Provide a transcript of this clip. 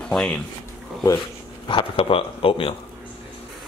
Plain with half a cup of oatmeal.